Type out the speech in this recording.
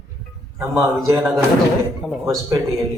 ನಮ್ಮ ವಿಜಯನಗರ ಜಿಲ್ಲೆ ಹೊಸಪೇಟೆಯಲ್ಲಿ.